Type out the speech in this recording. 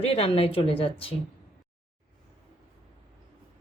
রান্নায় চলে যাচ্ছি।